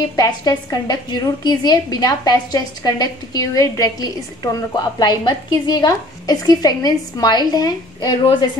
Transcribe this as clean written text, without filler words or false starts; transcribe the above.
Patch test conduct जरूर कीजिए, बिना patch test conduct किए हुए डायरेक्टली इस टोनर को अप्लाई मत कीजिएगा। इसकी फ्रेगनेंस माइल्ड है, रोज।